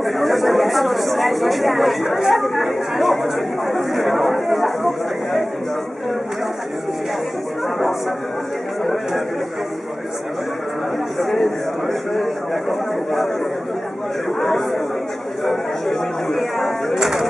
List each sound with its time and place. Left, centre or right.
0.0 s speech: centre
11.1 s speech: centre
14.4 s speech: centre